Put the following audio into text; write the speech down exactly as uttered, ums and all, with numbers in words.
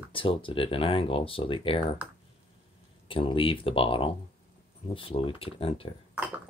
Tilted at an angle so the air can leave the bottle and the fluid can enter.